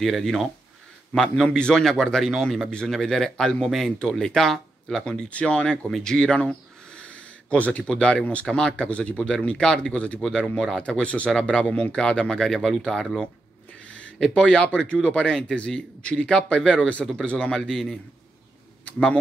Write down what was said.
Dire di no, ma non bisogna guardare i nomi, ma bisogna vedere al momento l'età, la condizione, come girano, cosa ti può dare uno Scamacca, cosa ti può dare un Icardi, cosa ti può dare un Morata. Questo sarà bravo Moncada magari a valutarlo. E poi apro e chiudo parentesi, CDK è vero che è stato preso da Maldini, ma